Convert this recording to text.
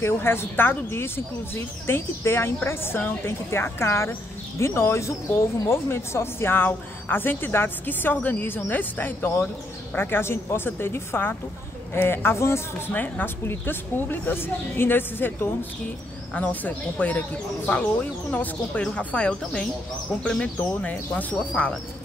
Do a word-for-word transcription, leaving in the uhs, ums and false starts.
O resultado disso, inclusive, tem que ter a impressão, tem que ter a cara de nós, o povo, o movimento social, as entidades que se organizam nesse território, para que a gente possa ter, de fato, é, avanços, né, nas políticas públicas e nesses retornos que a nossa companheira aqui falou e o nosso companheiro Rafael também complementou, né, com a sua fala.